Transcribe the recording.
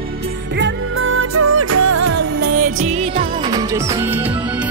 忍不住热泪激荡着心。